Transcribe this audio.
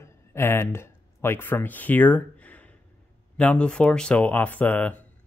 and like from here down to the floor, so off the